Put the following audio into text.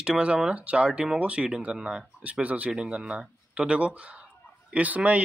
में से हमें 4 टीमों को सीडिंग करना है, स्पेशल सीडिंग करना है। तो देखो इसमें।